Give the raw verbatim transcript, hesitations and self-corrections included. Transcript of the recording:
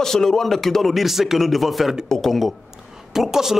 C'est le Rwanda qui doit nous dire ce que nous devons faire au Congo? Pourquoi c'est le